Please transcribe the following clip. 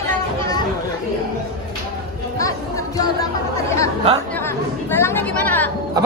Terjual berapa tadi ya? Hah? Lelangnya gimana? Apa?